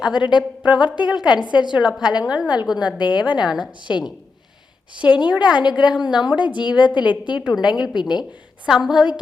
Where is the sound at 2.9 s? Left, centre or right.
Left.